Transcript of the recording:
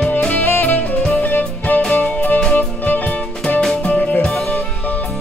(no speech)